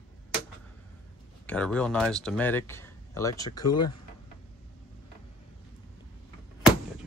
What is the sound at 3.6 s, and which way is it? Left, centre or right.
Speech, left.